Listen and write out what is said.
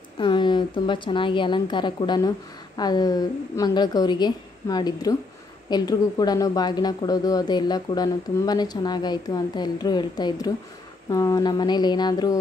ತುಂಬ ಚೆನ್ನಾಗಿ ಅಲಂಕಾರ ಕೂಡ ಅದು ಮಂಗಳಗೌರಿಗೆ ಮಾಡಿದರು. ಎಲ್ರಿಗೂ ಕೂಡ ಬಾಗಿನ ಕೊಡೋದು ಅದೆಲ್ಲ ಕೂಡ ತುಂಬಾ ಚೆನ್ನಾಗಾಯಿತು ಅಂತ ಎಲ್ಲರೂ ಹೇಳ್ತಾಯಿದ್ರು. ನಮ್ಮ ಮನೇಲಿ ಏನಾದರೂ.